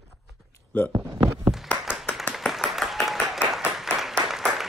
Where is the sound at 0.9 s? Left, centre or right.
Right.